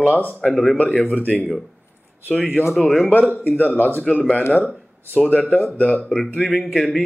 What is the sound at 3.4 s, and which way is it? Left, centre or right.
Speech, left.